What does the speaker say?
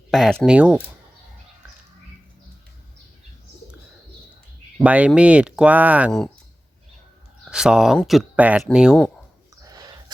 8 นิ้ว ใบมีดกว้าง 2.8 นิ้ว